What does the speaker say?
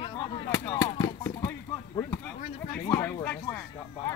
We're in the front. James Iowa has to stop by.